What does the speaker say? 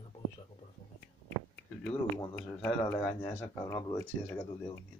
Yo creo que cuando se le sale la legaña esa, cabrón, aprovecha y ya se queda todo el día durmiendo.